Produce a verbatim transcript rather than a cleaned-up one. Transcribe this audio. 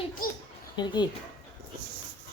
खिड़की।